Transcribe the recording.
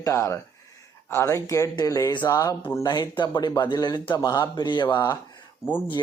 அதைக் கேட்டு லேசாக புன்னகைத்தபடி பதிலளித்த மகாபெரியவா, முன்